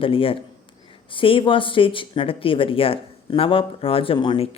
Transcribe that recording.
Mudaliar. Seva stage நடத்தியவர் யார்? நவாப் ராஜமாணிக்கம்.